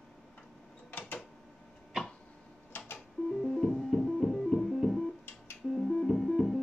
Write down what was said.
(no speech)